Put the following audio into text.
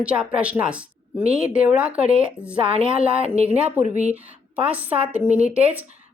प्रश्नास. मी देवळाकडे जाण्याला निघण्यापूर्वी 5-7 मिनिटेच.